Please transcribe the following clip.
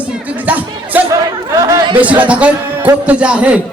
তুই যা, চল। বেশি কথা কয় করতে যা হে।